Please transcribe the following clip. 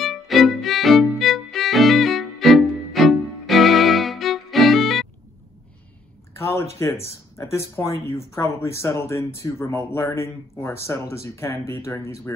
College kids, at this point, you've probably settled into remote learning, or as settled as you can be during these weird